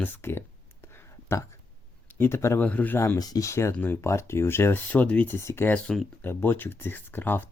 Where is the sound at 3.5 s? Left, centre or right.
Left; by 5.3 s centre.